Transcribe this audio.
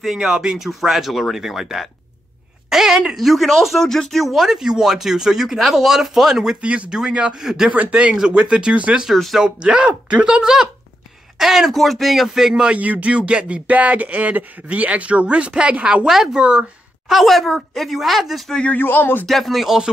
Being too fragile or anything like that. And you can also just do one if you want to, so you can have a lot of fun with these doing different things with the two sisters. So yeah, two thumbs up. And of course, being a Figma, you do get the bag and the extra wrist peg. However, if you have this figure, you almost definitely also